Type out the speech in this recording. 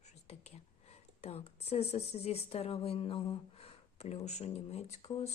Щось таке. Так, це зі старовинного плюшу німецького.